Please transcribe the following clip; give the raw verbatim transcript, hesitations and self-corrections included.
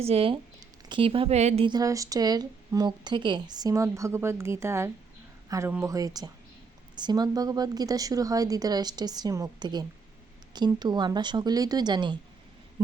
যে কিভাবে ধৃতরাষ্ট্রের মুখ থেকে শ্রীমদ্ ভগবদ গীতার আরম্ভ হয়েছে। শ্রীমদ্ ভগবদ গীতা শুরু হয় ধৃতরাষ্ট্রের শ্রীমুখ থেকে, কিন্তু আমরা সকলেই তো জানি।